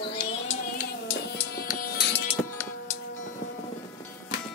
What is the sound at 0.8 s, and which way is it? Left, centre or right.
Music, left.